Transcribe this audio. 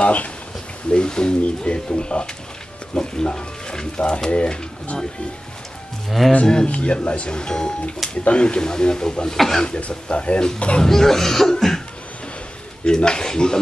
Leitung mite tungah nopna om ta hen, a ci uh hi. Amen. Simkhiat Lai Siangtho i tan kim a ding a Topa'n thupha piaksak ta hen. Ina,